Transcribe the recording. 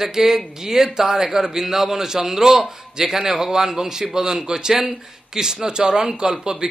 থেকে গিয়ে তার একবার বৃন্দাবন চন্দ্র, যেখানে ভগবান বংশীবদন করছেন, কৃষ্ণচরণ কল্প।